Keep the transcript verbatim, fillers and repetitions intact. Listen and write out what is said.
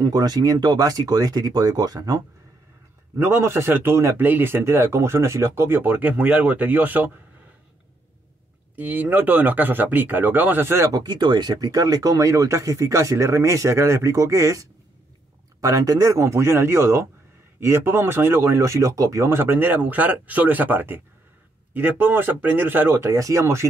Un conocimiento básico de este tipo de cosas, ¿no? No vamos a hacer toda una playlist entera de cómo usar un osciloscopio porque es muy largo, tedioso y no todo en los casos aplica. Lo que vamos a hacer de a poquito es explicarles cómo medir el voltaje eficaz y el R M S, acá les explico qué es, para entender cómo funciona el diodo, y después vamos a medirlo con el osciloscopio. Vamos a aprender a usar solo esa parte. Y después vamos a aprender a usar otra, y así vamos a ir.